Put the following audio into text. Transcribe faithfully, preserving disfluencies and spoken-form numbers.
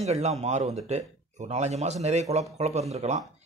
எல்லாம் மாறும் வந்துட்டு. ஒரு நாலஞ்சு மாதம் நிறைய குழப்ப குழப்பம் இருந்திருக்கலாம்.